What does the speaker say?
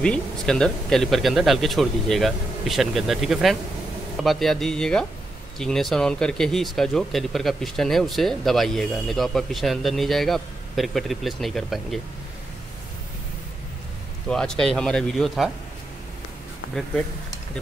भी इसके अंदर कैलिपर के अंदर डाल के छोड़ दीजिएगा पिस्टन के अंदर, ठीक है फ्रेंड। बात याद दीजिएगा कि इग्निशन ऑन करके ही इसका जो कैलिपर का पिस्टन है उसे दबाइएगा, नहीं तो आपका पिस्टन अंदर नहीं जाएगा, आप brake pad replace नहीं कर पाएंगे। तो आज का ये हमारा वीडियो था ब्रेक पैड।